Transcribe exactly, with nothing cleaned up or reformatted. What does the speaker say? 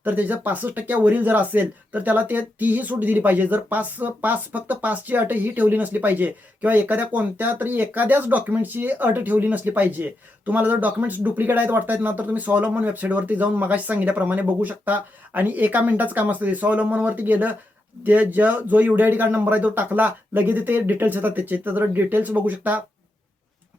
तर त्याच्या पासष्ट टक्क्यावरील जर असेल तर त्याला ते तीही सूट दिली पाहिजे. जर पास पास फक्त पासची अट ही ठेवली नसली पाहिजे किंवा एखाद्या कोणत्या तरी एखाद्याच डॉक्युमेंटची अट ठेवली नसली पाहिजे. तुम्हाला जर डॉक्युमेंट्स डुप्लिकेट आहेत वाटतायत ना, तर तुम्ही स्वावलंबन वेबसाईटवरती जाऊन मगाशी सांगितल्याप्रमाणे बघू शकता आणि एका मिनिटाचं काम असतं ते. स्वावलंबनवरती गेलं, ते ज जो U D I D card number आहे तो टाकला, लगेच ते डिटेल्स येतात त्याचे. तर डिटेल्स बघू शकता.